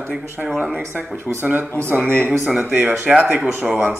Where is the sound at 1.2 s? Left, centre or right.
Right.